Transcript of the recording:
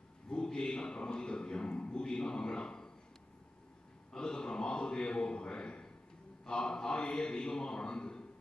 பூத்தியைன பிரமதிதவ்யம், பூதினா மங்களம். அதுக்கப்புறம் மாதృ தேவோ பவ, தாயையே தெய்வமா வணங்கு.